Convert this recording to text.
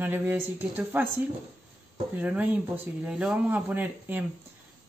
No les voy a decir que esto es fácil, pero no es imposible. Y lo vamos a poner en